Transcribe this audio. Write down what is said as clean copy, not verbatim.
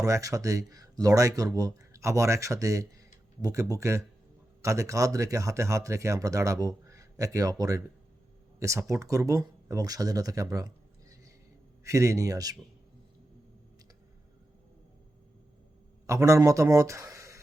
একসাথে লড়াই করব, আবার একসাথে বুকে বুকে কাঁধে কাঁধ রেখে, হাতে হাত রেখে আমরা দাঁড়াবো, একে অপরের সাপোর্ট করব এবং স্বাধীনতাকে আমরা ফিরিয়ে নিয়ে আসব। আপনার মতামত।